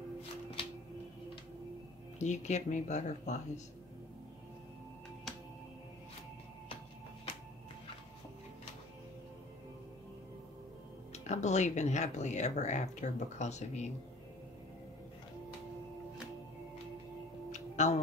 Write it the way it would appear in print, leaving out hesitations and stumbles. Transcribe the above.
You give me butterflies. I believe in happily ever after because of you. I